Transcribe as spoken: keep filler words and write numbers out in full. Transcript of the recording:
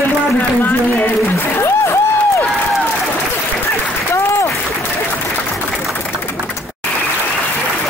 Mladi penzioneri.